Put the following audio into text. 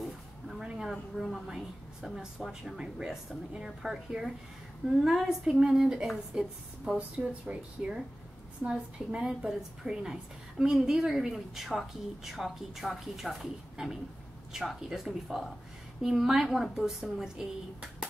And I'm running out of room on my, so I'm going to swatch it on my wrist, on the inner part here. Not as pigmented as it's supposed to. It's right here. It's not as pigmented, but it's pretty nice. I mean, these are going to be chalky, chalky, chalky, chalky. I mean, chalky. There's going to be fallout. And you might want to boost them with a